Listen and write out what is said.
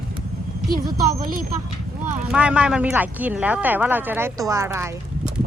กลิ่นสตรอเบอรี่ปะว่า ไม่ไม่มันมีหลายกลิ่นแล้วแต่ว่าเราจะได้ตัวอะไร